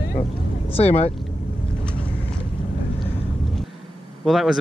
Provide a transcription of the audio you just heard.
See you, mate. Well, that was a